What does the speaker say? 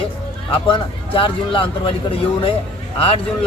आपण 4 जूनला अंतरवालीकडे येऊ नये. 8 जूनला.